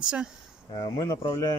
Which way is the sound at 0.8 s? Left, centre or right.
Left.